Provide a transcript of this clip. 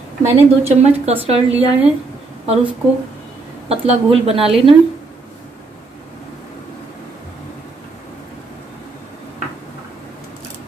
मैंने 2 चम्मच कस्टर्ड लिया है और उसको पतला घोल बना लेना है।